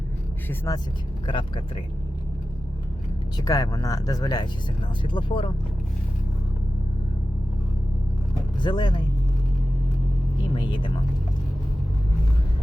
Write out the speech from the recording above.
16.3. Чекаємо на дозволяючий сигнал світлофору. Зелений. І ми їдемо.